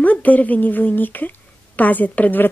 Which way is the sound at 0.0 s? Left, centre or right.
Centre.